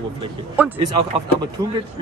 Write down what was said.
Oberfläche. Und ist auch auf Armaturenbrett.